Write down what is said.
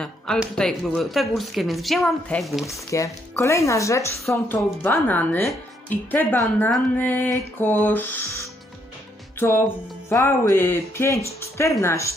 Ale tutaj były te górskie, więc wzięłam te górskie. Kolejna rzecz są to banany i te banany kosztowały 5,14.